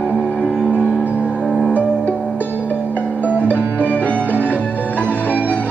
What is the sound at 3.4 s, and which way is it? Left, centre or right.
Music, left.